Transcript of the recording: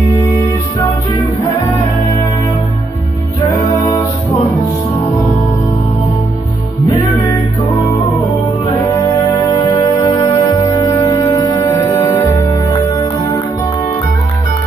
Don't you have just one small miracle left?